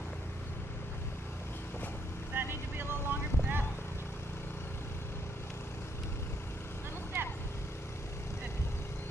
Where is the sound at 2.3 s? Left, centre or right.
Right.